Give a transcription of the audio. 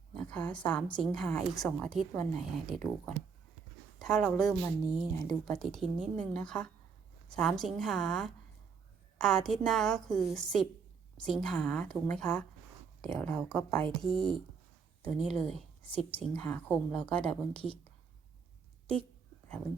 นะคะ3สิงหาอีก 2 อาทิตย์วันไหนเดี๋ยวดูก่อน ถ้าเราเริ่มวันนี้นะดูปฏิทินนิดนึงนะคะ 3 สิงหา อาทิตย์หน้าก็คือ 10 สิงหาถูกไหมคะ เดี๋ยวเราก็ไปที่ตัวนี้เลย 10 สิงหาคมเราก็double click ติ๊ก double.